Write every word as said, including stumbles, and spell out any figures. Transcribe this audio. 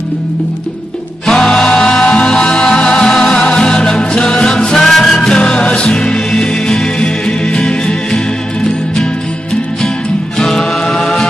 바람처럼 살며시.